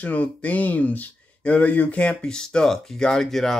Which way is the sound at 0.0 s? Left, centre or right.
Centre.